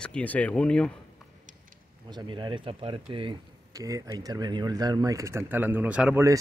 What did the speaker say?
15 de junio. Vamos a mirar esta parte que ha intervenido el Dharma y que están talando unos árboles.